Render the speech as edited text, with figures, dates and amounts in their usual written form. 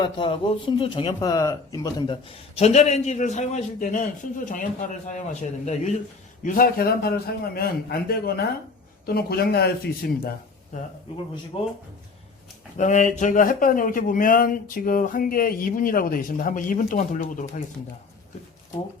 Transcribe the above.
인버터하고 순수 정현파 인버터입니다. 전자레인지를 사용하실 때는 순수 정현파를 사용하셔야 됩니다. 유사 계단파를 사용하면 안 되거나 또는 고장날 수 있습니다. 자, 이걸 보시고, 그 다음에 저희가 햇반 이렇게 보면 지금 한 개 2분이라고 되어 있습니다. 한번 2분 동안 돌려보도록 하겠습니다. 끄고.